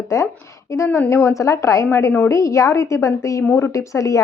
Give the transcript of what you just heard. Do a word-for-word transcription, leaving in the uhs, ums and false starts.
ಇದನ್ನು ನೀವು ಒಂದ್ಸಲ ಟ್ರೈ ಮಾಡಿ ನೋಡಿ ಯಾವ ರೀತಿ ಬಂತು ಈ ಮೂರು ಟಿಪ್ಸಲ್ಲಿ.